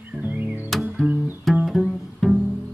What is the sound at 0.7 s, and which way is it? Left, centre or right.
Music, centre.